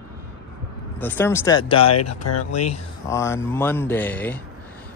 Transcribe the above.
The thermostat died apparently on Monday.